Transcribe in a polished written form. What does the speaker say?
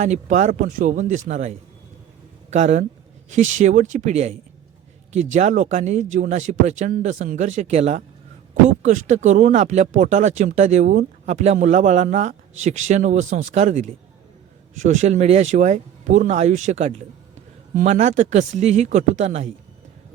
आणि पार पण शोभून दिसणार आहे, कारण ही शेवटची पिढी आहे की ज्या लोकांनी जीवनाशी प्रचंड संघर्ष केला, खूप कष्ट करून आपल्या पोटाला चिमटा देऊन आपल्या मुलाबाळांना शिक्षण व संस्कार दिले, सोशल मीडियाशिवाय पूर्ण आयुष्य काढलं, मनात कसलीही कटुता नाही.